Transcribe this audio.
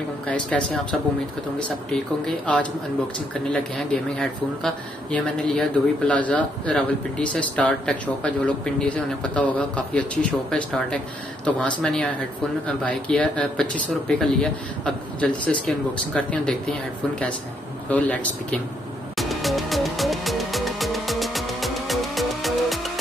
Guys, कैसे हैं आप सब? उम्मीद करता हूँ कि सब ठीक होंगे। आज हम अनबॉक्सिंग करने लगे हैं गेमिंग हेडफोन का। ये मैंने लिया दुबई प्लाजा रावलपिंडी से, star take shop है। जो लोग पिंडी से उन्हें पता होगा, काफ़ी अच्छी शॉप है स्टार टेक। तो वहाँ से मैंने यह हेडफोन बाय किया, 2500 रुपये का लिया। अब जल्दी से इसकी अनबॉक्सिंग करते हैं, देखते हैं हेडफोन कैसा है। तो let's begin.